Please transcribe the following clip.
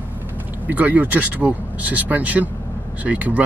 You've got your adjustable suspension, so you can